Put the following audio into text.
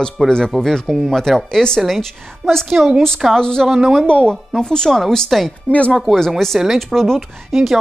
Por exemplo, eu vejo como um material excelente, mas que em alguns casos ela não é boa, não funciona. O Stain, mesma coisa, um excelente produto em que